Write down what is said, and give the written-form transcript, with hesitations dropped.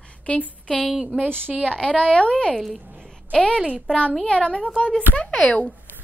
Quem mexia era eu e ele. Ele, pra mim, era a mesma coisa de ser eu.